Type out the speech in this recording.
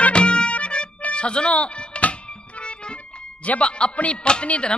सज्जनों, जब अपनी पत्नी धर्म।